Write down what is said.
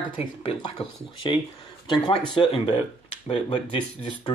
It tastes a bit like a slushy, which I'm quite certain that this